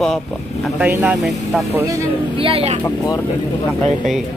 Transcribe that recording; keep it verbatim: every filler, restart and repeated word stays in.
Opo, opo. Antayin namin tapos Bigyan ng biyaya. Pag-coordinate lang kayo kay.